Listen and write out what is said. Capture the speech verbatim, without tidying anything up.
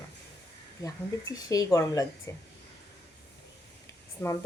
এখন দেখছি সেই গরম লাগছে। স্নান।